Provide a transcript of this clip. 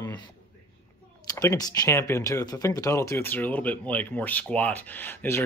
I think it's champion tooth. I think the Tuttle tooths are a little bit like more squat. These are